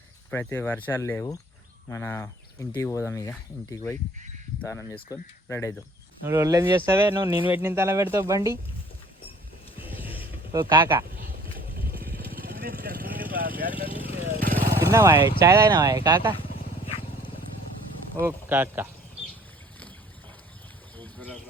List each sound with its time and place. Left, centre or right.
0.3 s speech: centre
6.2 s speech: centre
9.7 s a sound: centre
10.5 s speech: centre
11.1 s a sound: right
11.7 s vehicle: right
13.8 s vehicle: centre
14.8 s speech: centre
16.3 s motorcycle: centre
18.3 s speech: centre
20.9 s a sound: centre